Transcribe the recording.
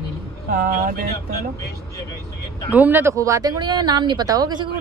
हाँ देख तो लो। घूमने तो खूब आते हैं गुड़िया, नाम नहीं पता हो किसी को।